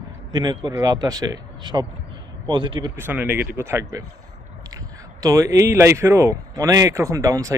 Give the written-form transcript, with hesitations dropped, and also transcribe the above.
দিনের পরে রাত আসে, সব পজিটিভের পিছনে নেগেটিভও থাকবে। তো এই লাইফেরও অনেক রকম ডাউন সাইড।